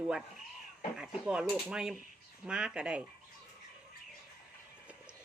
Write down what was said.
วจ อาจสิพ้อโรคใหม่มาก็ได้